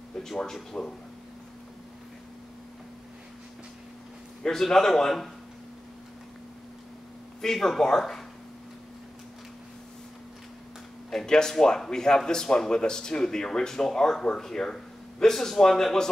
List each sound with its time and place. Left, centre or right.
0.7 s speech: left
4.4 s speech: centre
7.4 s speech: centre
11.1 s speech: centre